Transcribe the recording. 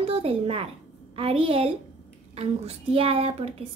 Del mar, Ariel, angustiada porque